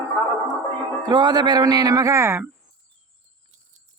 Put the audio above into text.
குரோத பைரவனே நமக.